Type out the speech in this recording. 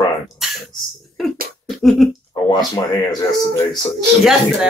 Right. I washed my hands yesterday, so yesterday.